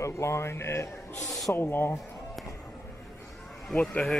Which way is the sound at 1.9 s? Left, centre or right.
Centre.